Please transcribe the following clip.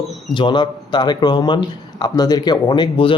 জনাব তারেক রহমান, আপনাদেরকে অনেক বোঝানো।